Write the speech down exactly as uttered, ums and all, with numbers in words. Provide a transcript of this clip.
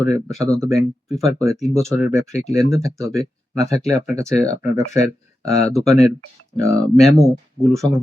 সাধারণত bank prefer করে তিন বছরের ব্যবসায়িক লেনদেন থাকতে হবে। না থাকলে আপনার কাছে আপনার ব্যবসায়ের দোকানের মেমো গুলো সংগ্রহ।